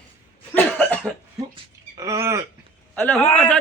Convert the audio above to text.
એટલે હું મજા.